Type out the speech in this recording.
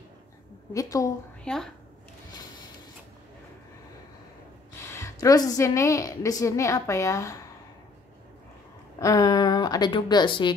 Gitu ya. Terus di sini apa ya? Ada juga sih.